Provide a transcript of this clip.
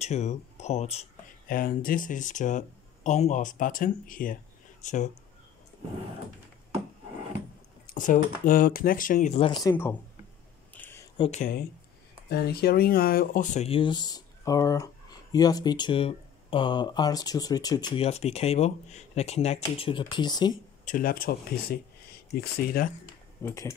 2 port, and this is the on-off button here. So the connection is very simple. Okay, and herein I also use our USB to RS-232 to USB cable and connect it to the PC, to laptop PC. You can see that. Okay.